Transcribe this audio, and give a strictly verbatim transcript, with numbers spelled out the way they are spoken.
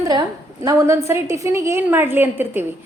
ಅಂದ್ರೆ ನಾವು ಒಂದೊಂದು ಸರಿ ಟಿಫಿನಿಗೆ ಏನು ಮಾಡಲಿ ಅಂತಿರ್ತೀವಿ.